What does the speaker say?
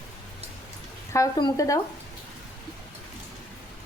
খাও, একটু মুখে দাও।